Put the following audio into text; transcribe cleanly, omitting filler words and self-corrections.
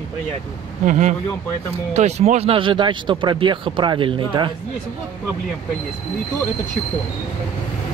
Приятнее. С рулем, поэтому. То есть можно ожидать, что пробег правильный, да? Здесь вот проблемка есть. И то это чехол.